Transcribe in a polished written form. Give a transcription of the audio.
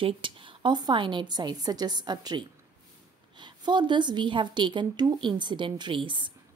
Of finite size, such as a tree. For this, we have taken two incident rays.